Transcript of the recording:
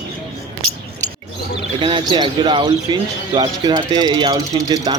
এখানে আছে একজোড়া আউল ফিঞ্চ। তো আজকের হাটে এই আউল ফিঞ্চের দাম।